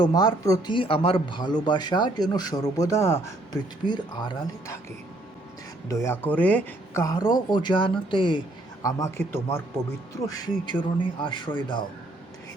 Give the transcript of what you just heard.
তোমার প্রতি আমার ভালোবাসা যেন সর্বদা পৃথিবীর আড়ালে থাকে। দয়া করে কারো অজান্তে আমাকে তোমার পবিত্র শ্রীচরণে আশ্রয় দাও।